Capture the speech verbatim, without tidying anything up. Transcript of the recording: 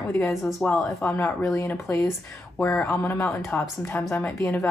With you guys as well. If I'm not really in a place where I'm on a mountaintop, sometimes I might be in a valley.